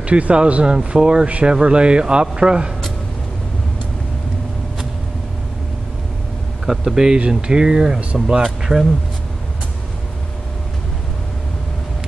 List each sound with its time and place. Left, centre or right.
0.0 s speech: right
6.6 s speech: centre
7.0 s speech: centre